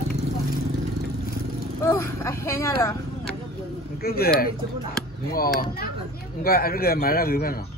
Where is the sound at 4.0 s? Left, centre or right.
Left.